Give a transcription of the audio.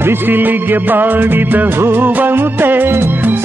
ಬಿಸಿಲಿಗೆ ಬಾಡಿದ ಹೂವಂತೆ.